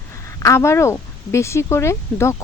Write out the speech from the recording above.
আবারও বেশি করে দক্ষ।